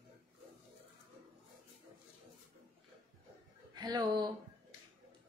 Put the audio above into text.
Hello.